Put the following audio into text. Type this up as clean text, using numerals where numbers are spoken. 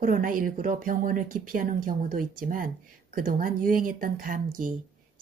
코로나19로 병원을 기피하는 경우도 있지만 그동안 유행했던 감기,